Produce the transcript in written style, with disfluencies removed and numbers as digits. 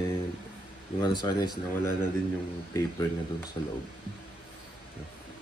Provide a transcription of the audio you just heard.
And yung ano sa kanya is nawala na din yung paper niya doon sa loob.